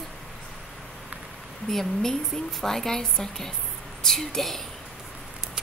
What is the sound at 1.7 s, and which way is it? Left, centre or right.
A woman's voice, centre.